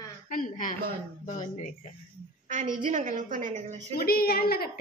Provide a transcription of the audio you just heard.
ಅಂದ. ಬಾವನ್ನಿಕ. ಆ ನಿಜ ನಂಗಲ್ಲ. ಮುಡಿ ಎಲ್ಲ.